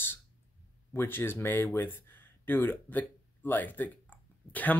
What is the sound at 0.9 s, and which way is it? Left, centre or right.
Speech, left.